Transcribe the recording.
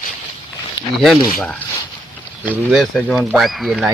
इहे नु बा शुरुए से जौन बात ये लाइन।